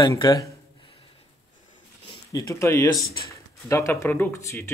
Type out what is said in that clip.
Rękę. I tutaj jest data produkcji.